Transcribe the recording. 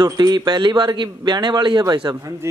झोटी पहली बार की ब्याने वाली है भाई साहब? हाँ जी।